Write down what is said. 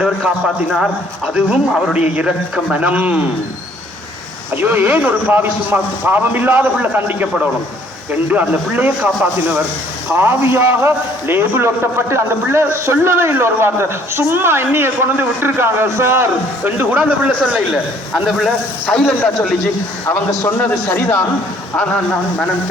காப்பாத்தினார். அதுவும் அவருடைய இரக்க மனம். ஐயோ, ஏன் ஒரு பாவி சும்மா பாவம் இல்லாத பிள்ளை தண்டிக்கப்படணும் என்று அந்த பிள்ளையை காப்பாத்தினவர். பாவியாக லேபிள் ஒட்டப்பட்டு அந்த பிள்ளை சொல்லவே இல்லை ஒரு வார்த்தை. சும்மா என்னைய கொண்டு வந்து விட்டுருக்காங்க சார் என்று கூட அந்த பிள்ளை சொல்ல இல்லை. அந்த பிள்ளை சைலண்டா சொல்லிச்சு, அவங்க சொன்னது சரிதான், ஆனா நான் மனம்.